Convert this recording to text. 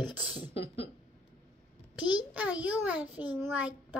Pete, are you laughing like?